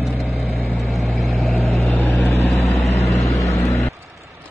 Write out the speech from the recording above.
(no speech)